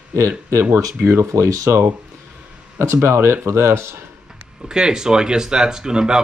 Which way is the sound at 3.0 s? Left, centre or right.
Right.